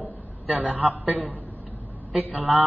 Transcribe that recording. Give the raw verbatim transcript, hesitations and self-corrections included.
ຈະໄດ້ຮັບເປັນເອກະລາ